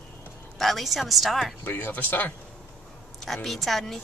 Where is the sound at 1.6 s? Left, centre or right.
Left.